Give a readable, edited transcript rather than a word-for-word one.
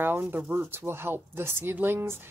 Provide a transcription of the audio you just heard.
The roots will help the seedlings.